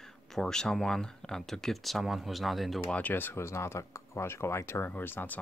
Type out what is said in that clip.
for someone, to gift someone who's not into watches, who's not a watch collector, who is not